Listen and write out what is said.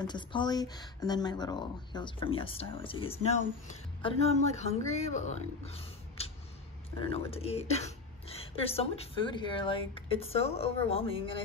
Princess Polly, and then my little heels from YesStyle, as you guys know. I don't know, I'm like hungry, but like, I don't know what to eat. There's so much food here, like it's so overwhelming, and I